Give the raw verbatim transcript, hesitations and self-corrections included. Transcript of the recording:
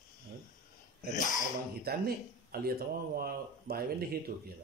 හරි. නැත්නම් මං හිතන්නේ අලියා තමයි බය වෙන්න හේතුව කියලා.